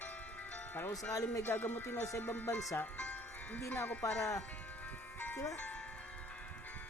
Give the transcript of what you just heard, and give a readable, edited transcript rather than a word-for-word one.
Para kung sakaling may gagamutin ako sa ibang bansa, hindi na ako para, di ba?